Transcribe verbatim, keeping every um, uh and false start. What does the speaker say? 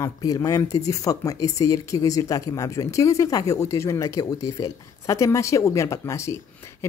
Anpil. Mwen menm te di fòk mwen eseye l, ki rezilta ke m ap jwenn. Ki rezilta ke ou te jwenn lè ke ou te fè l? Sa te mache oubyen l pat mache?